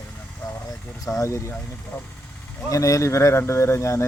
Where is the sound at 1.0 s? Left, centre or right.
Left.